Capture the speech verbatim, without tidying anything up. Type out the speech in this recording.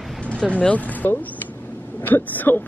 The milk goes, but so